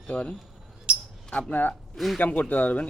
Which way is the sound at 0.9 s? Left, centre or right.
Right.